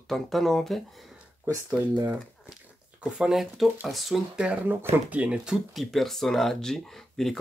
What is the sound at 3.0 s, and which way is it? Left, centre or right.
Speech, centre.